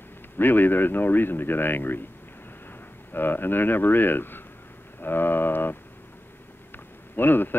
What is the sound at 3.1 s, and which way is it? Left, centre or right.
Speech, left.